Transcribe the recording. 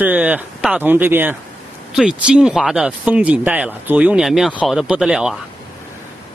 是大同这边最精华的风景带了，左右两边好的不得了啊！